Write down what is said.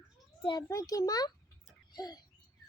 ତାরপর কি মা?